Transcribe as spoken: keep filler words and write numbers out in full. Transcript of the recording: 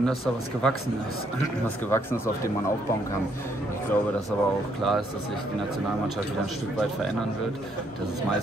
Dass da was gewachsen ist, was gewachsen ist, auf dem man aufbauen kann. Ich glaube, dass aber auch klar ist, dass sich die Nationalmannschaft wieder ein Stück weit verändern wird. Dass es meist